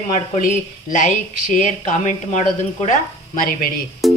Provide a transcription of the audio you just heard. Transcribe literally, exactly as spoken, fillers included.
ಮಾಡ್ಕೊಳ್ಳಿ. Like, share, comment ಮಾಡೋದನ್ನು ಕೂಡ ಮರಿಬೇಡಿ.